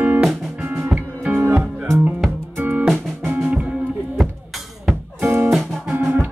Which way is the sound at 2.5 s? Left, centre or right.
Right.